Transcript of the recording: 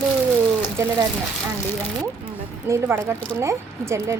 జల్లెడ అండి ఇవన్నీ నీళ్ళు వడగట్టుకునే జల్లెడ.